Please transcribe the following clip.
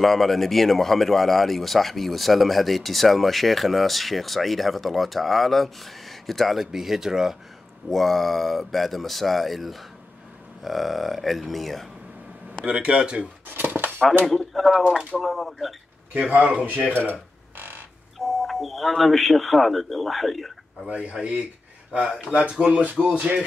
على نبينا محمد وعلى آله وصحبه وسلم. هذا اتصال مع شيخنا الشيخ سعيد حفظه الله تعالى يتعلق بهجرة وبعد مسائل علمية. بركاته. عليكم السلام ورحمة الله وبركاته. كيف حالكم شيخنا؟ أنا بالشيخ خالد، الله يحييك. الله يحييك. لا تكون مشغول شيخ.